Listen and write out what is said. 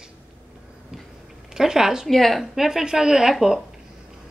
French fries? Yeah. We had French fries at the airport.